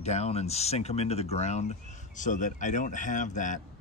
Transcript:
Down and sink them into the ground so that I don't have that.